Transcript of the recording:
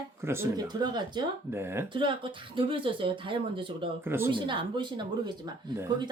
그렇습니다. 이렇게 들어갔죠? 네. 들어갔고 다 누벼졌어요. 다이아몬드식으로. 그렇습니다. 보이시나 안 보이시나 모르겠지만 네. 거기다.